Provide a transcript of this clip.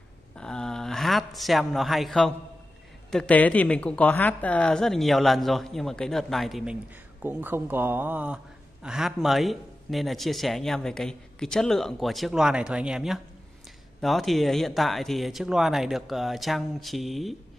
hát xem nó hay không. Thực tế thì mình cũng có hát rất là nhiều lần rồi, nhưng mà cái đợt này thì mình cũng không có hát mấy, nên là chia sẻ anh em về cái chất lượng của chiếc loa này thôi anh em nhé. Đó thì hiện tại thì chiếc loa này được trang trí.